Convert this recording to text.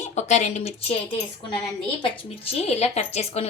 ఒక 2 మిర్చి అయితే వేసుకున్నానండి. పచ్చిమిర్చి ఇలా కట్ చేసుకొని.